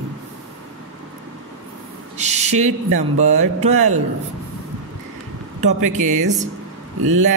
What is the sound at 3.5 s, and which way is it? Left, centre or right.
Speech, centre.